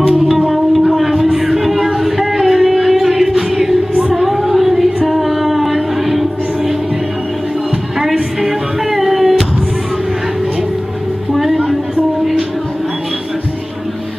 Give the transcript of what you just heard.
I see your face so many times. I see your face when you go.